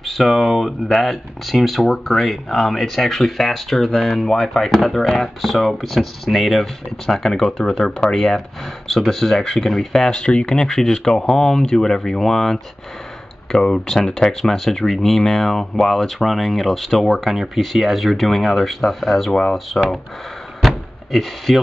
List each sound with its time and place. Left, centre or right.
0.0 s speech: centre
10.2 s speech: left
10.6 s speech: centre
13.8 s speech: centre
20.6 s door: centre